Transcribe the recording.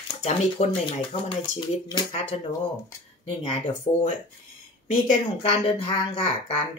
จะมีคนใหม่ๆเข้ามาในชีวิตไหมคะธนูนี่ไง The Fool มีเกณฑ์ของการเดินทางค่ะ การ